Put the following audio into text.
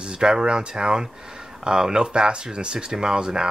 Is drive around town, no faster than 60 miles an hour.